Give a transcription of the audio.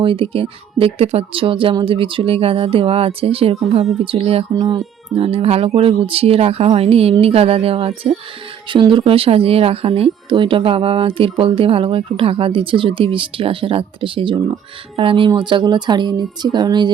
ওইদিকে দেখতে পাচ্ছ যে আমাদের বিচুলি গাদা দেওয়া আছে, সেরকমভাবে বিচুলি এখনও মানে ভালো করে গুছিয়ে রাখা হয়নি, এমনি গাদা দেওয়া আছে, সুন্দর করে সাজিয়ে রাখা নেই। তো এটা বাবা তিরপল দিয়ে ভালো করে একটু ঢাকা দিচ্ছে যদি বৃষ্টি আসে রাত্রে সেই জন্য। আর আমি মোচাগুলো ছাড়িয়ে নিচ্ছি, কারণ এই যে।